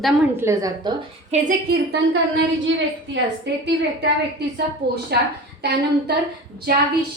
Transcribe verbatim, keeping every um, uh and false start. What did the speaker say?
म्हटलं जातं. हे जे कीर्तन करणारी जी व्यक्ती असते, ती व्यक् त्या व्यक्तीचा पोशाख, त्यानंतर ज्या विषयी.